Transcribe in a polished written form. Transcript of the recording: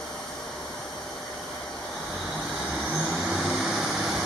(no speech)